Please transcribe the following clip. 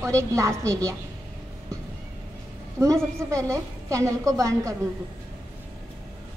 और एक ग्लास ले लिया। तो मैं सबसे पहले कैंडल को बर्न करूँगी।